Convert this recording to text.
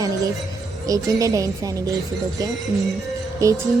Guys. ഏച്ചീന്റെ ഡാൻസാണ് guys ഇതൊക്കെ. ഏച്ചീന്റെ.